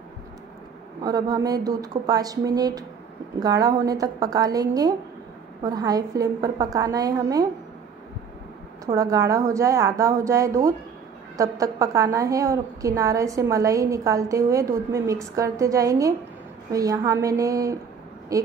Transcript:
और अब हमें दूध को 5 मिनट गाढ़ा होने तक पका लेंगे और हाई फ्लेम पर पकाना है हमें। थोड़ा गाढ़ा हो जाए, आधा हो जाए दूध, तब तक पकाना है। और किनारे से मलाई निकालते हुए दूध में मिक्स करते जाएंगे। और यहाँ मैंने एक